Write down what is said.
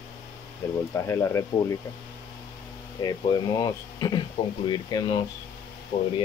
Del voltaje de la red pública, podemos concluir que nos podría